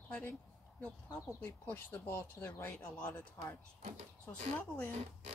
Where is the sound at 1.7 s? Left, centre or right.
Left.